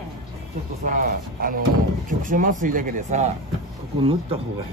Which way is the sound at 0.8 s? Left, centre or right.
Right.